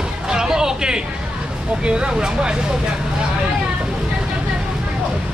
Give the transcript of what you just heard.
哦，那么 OK，OK，那有人买，你讲。